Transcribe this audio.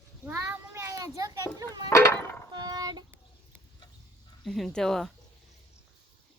વાહ મમ્મી, અહીંયા જો કેટલું મસ્ત ફળ. જુઓ.